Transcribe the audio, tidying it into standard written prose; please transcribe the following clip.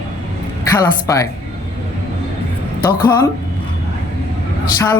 খালাস পায়। তখন।